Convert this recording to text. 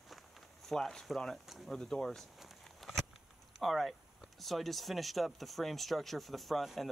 flaps put on it, or the doors. All right, so I just finished up the frame structure for the front and the